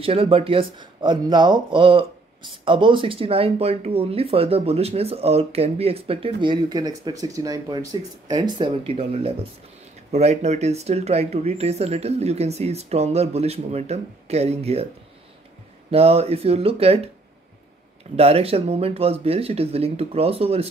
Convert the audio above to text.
Channel. But yes, now above 69.2 only further bullishness or can be expected, where you can expect 69.6 and $70 levels. Right now it is still trying to retrace a little. You can see stronger bullish momentum carrying here. Now if you look at directional movement was bearish, it is willing to cross over.